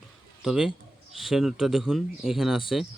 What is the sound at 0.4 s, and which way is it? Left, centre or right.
A man's voice, centre.